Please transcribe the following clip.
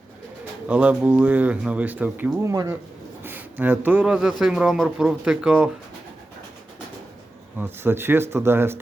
Але були на виставці в Умані. Той раз я цей мрамор провтикав. Оце чисто.